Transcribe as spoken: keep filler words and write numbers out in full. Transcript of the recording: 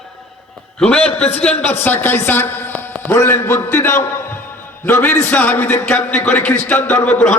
রোমের প্রেসিডেন্ট বাদশাহ কাইসার বললেন, বুদ্ধি দাও, নবীর সাহাবীদের কেমনি করে খ্রিস্টান ধর্ম গ্রহণ।